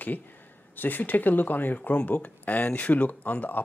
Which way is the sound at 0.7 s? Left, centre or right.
Left.